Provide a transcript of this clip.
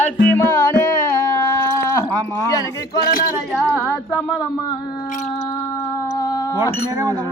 சீமானே. ஆமா. எனக்கு கொரோனா சம்மதமா? குளத்து நேரே வந்தா.